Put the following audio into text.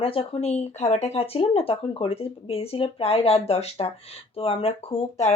আমরা যখন এই খাবারটা খাচ্ছিলাম না, তখন ঘড়িতে বেজেছিল প্রায় রাত 10টা। তো আমরা খুব।